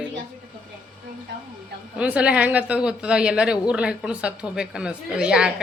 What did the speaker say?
ಒಂದ್ಸಲ ಹೆಂಗೆ ಆತದ ಗೊತ್ತದ, ಎಲ್ಲರೇ ಊರ್ಲ ಹಾಕೊಂಡು ಸತ್ತು ಹೋಗ್ಬೇಕು ಅನ್ನಿಸ್ತದ ಯಾಕೆ.